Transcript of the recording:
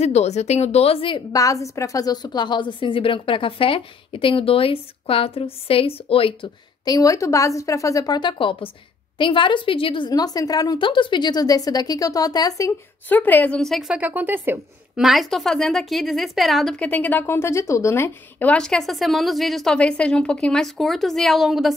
12. Eu tenho 12 bases para fazer o supla rosa, cinza e branco para café. E tenho 2, 4, 6, 8. Tenho 8 bases para fazer porta-copos. Tem vários pedidos. Nossa, entraram tantos pedidos desse daqui que eu tô até assim, surpresa. Não sei o que foi que aconteceu. Mas tô fazendo aqui desesperado porque tem que dar conta de tudo, né? Eu acho que essa semana os vídeos talvez sejam um pouquinho mais curtos e ao longo da